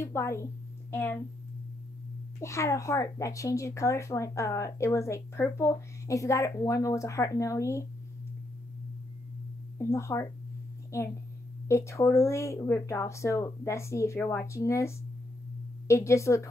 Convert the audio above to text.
Body, and it had a heart that changed color from like it was like purple, and if you got it warm, it was a heart emoji in the heart, and it totally ripped off. So bestie, if you're watching this, it just looked